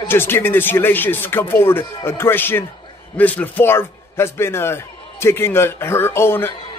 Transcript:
Just giving this hellacious come forward aggression. Miss LaFarve has been taking her own